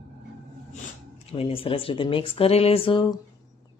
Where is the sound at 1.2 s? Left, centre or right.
Left.